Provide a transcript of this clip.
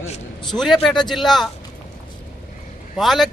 సూర్యాపేట జిల్లా.